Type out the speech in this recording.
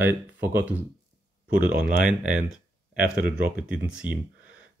I forgot to put it online, and after the drop it didn't seem